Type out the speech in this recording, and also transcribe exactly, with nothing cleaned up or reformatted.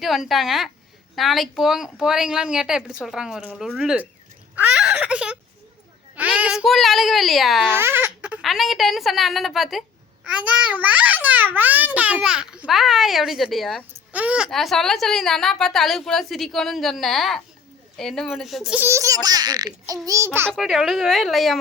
வந்துட்டாங்க. நாளைக்கு போ போறீங்களான்னு கேட்டால் எப்படி சொல்கிறாங்க வருங்க. லொல்லு. இன்னைக்கு ஸ்கூல்ல அழுகவே இல்லையா? அண்ணன்கிட்ட என்ன சொன்ன? அண்ணனை பார்த்து பாய் அப்படி சொன்னியா? நான் சொல்ல சொல்லி இந்த அண்ணா பார்த்து அழுகு கூட சிரிக்கணும்னு சொன்னேன். என்ன பண்ணுச்சு? மொட்டை கூட்டி மொட்டை கூட்டி அழுகவே இல்லையா?